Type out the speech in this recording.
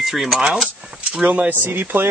Miles. Real nice CD player.